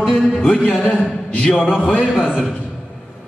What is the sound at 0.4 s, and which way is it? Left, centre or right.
A man's voice, left.